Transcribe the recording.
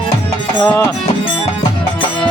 আহ।